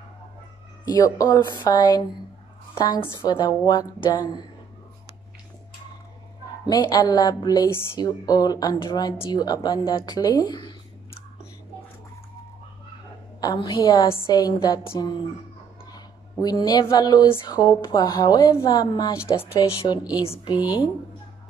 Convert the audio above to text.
You're all fine. Thanks for the work done. May Allah bless you all and reward you abundantly. I'm here saying that we never lose hope, however much the situation is being.